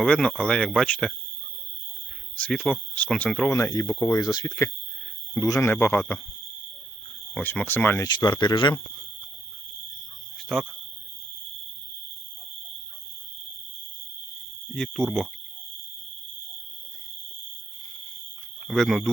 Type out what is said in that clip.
Видно, але, як бачите, світло сконцентроване і бокової засвітки дуже небагато. Ось максимальний четвертий режим. Ось так. І турбо. Видно.